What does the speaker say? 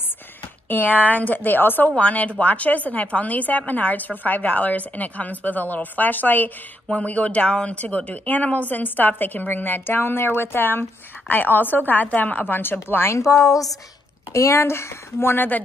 And they also wanted watches, and I found these at Menards for $5, and it comes with a little flashlight. When we go down to go do animals and stuff, they can bring that down there with them. I also got them a bunch of blind balls and one of the